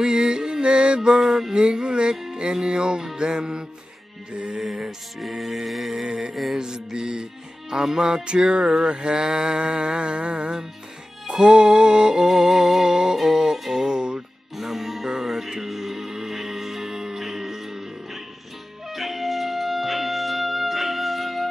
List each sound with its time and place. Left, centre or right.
0.0 s mantra: right
1.5 s music: right
4.6 s music: centre
6.0 s music: right
8.3 s music: right
11.5 s music: right
14.6 s music: centre